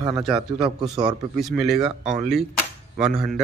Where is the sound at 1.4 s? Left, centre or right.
Centre.